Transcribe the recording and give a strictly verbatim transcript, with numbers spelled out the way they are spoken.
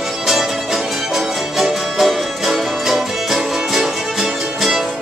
(no speech)